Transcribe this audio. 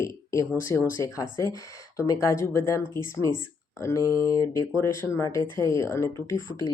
એ હોંશે હોંશે ખાશે. તો મેં કાજુ, બદામ, કિસમિસ અને ડેકોરેશન માટે થઈ અને તૂટી ફૂટી.